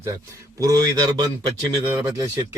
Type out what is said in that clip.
पूर्व विदर्भ आणि पश्चिम विदर्भातल्या शेतकरी.